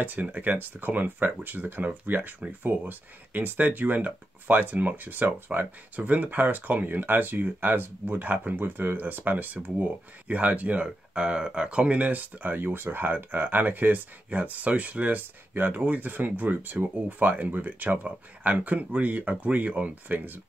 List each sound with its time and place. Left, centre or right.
0.0 s speech: right